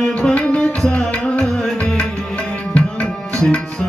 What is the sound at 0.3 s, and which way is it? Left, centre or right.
Tabla, left.